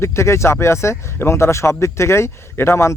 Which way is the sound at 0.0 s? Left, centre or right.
Left.